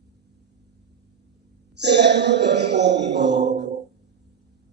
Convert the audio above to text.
Sa ikatlong gabi pong ito,